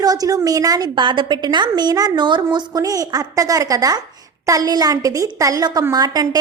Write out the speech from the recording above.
రోజులు మీనాని బాధ పెట్టినా మీనా నోరు మూసుకుని అత్తగారు కదా, తల్లి లాంటిది, తల్లి ఒక మాట అంటే.